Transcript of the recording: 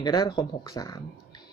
กรกฎาคม 63